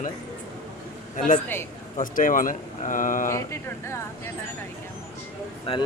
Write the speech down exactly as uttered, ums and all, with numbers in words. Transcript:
നല്ല ഫസ്റ്റ് ടൈമാണ്. കേട്ടിട്ടുണ്ട്, ആദ്യമായിട്ടാണ് കഴിക്കാൻ. നല്ല.